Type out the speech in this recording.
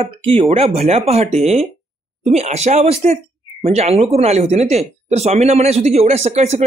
की एवढ्या भल्या पहाटे तुम्ही अशा अवस्थेत, म्हणजे आंघोळ करून आले होते ना ते, तर स्वामींना म्हणायचं होते की एवढ्या सकाळी सकाळी.